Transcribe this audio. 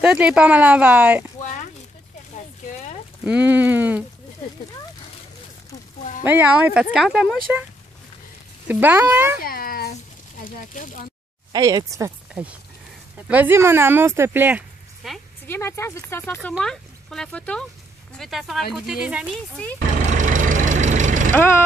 Toutes les pommes à l'envers. Pourquoi? Parce que... Voyons, elle est fatigante, la mouche, hein? C'est bon, hein? À Jacob. Hey, es-tu fatiguée? Hey. Vas-y, mon amour, s'il te plaît. Hein? Tu viens, Mathias? Veux-tu t'asseoir sur moi pour la photo? Tu veux t'asseoir à côté des amis ici? Oh!